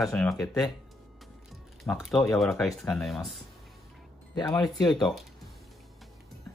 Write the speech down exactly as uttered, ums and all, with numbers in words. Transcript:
箇所に分けて巻くと柔らかい質感になります。で、あまり強いと。